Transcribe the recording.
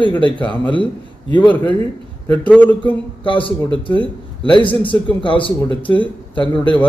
கிடைக்காமல் இவர்கள் பெட்ரோலுக்கும் காசு கொடுத்து லைசன்ஸுக்கும் காசு கொடுத்து தங்களுடைய.